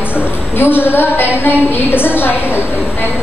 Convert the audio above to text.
యూజువల్గా 1098 is a child help line. 10.